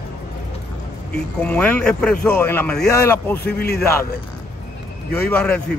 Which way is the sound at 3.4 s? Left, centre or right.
Left.